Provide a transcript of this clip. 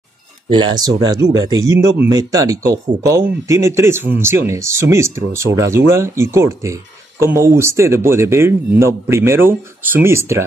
La soldadura de inox metálico Hugong tiene tres funciones: suministro, soldadura y corte. Como usted puede ver, no primero suministra.